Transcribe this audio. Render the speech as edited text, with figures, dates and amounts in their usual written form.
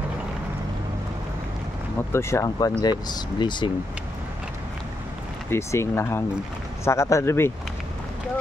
Moto siya ang kuan guys, blessing. Blessing na hangin. Saka ta diri.